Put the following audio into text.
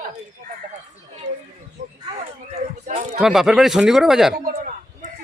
তোমার বাপের বাড়ি সন্ধিগড়া বাজার?